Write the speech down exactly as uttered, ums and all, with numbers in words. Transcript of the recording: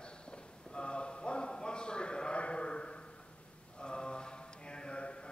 Uh, one, one story that I heard, uh, and I,